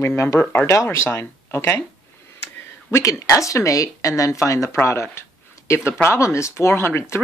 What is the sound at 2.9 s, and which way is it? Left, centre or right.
Speech, left.